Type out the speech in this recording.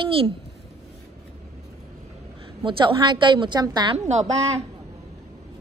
Nghìn. Một chậu 2 cây 180 N3.